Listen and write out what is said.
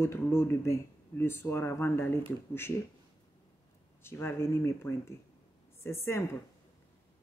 Autre l'eau de bain le soir avant d'aller te coucher, tu vas venir me pointer. C'est simple.